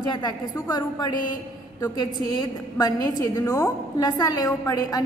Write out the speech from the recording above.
હતા કે શું કરવું પડે? તો કે બંને છેદનો લસા લેવો પડે. અને